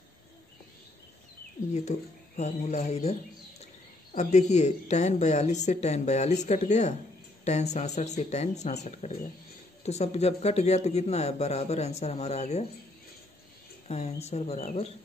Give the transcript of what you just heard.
ये तो फार्मूला है इधर। अब देखिए tan 42 से tan 42 cut गया, tan 67 से tan 67 cut गया, तो सब जब कट गया तो कितना आया, बराबर आंसर हमारा आ गया, आंसर बराबर।